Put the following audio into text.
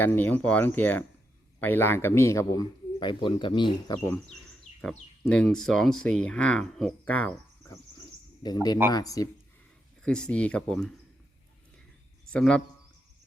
กันนี่ของพอตั้งแต่ ไปล่างกับมี่ครับผม ไปบนกับมี่ครับผม ครับ1 2 4 5 6 9ครับ เด่นเด่นมาก10คือ4ครับผม สำหรับ